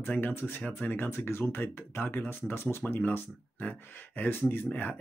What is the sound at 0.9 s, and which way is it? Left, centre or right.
Speech, left.